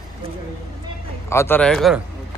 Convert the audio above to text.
आता रहेगा।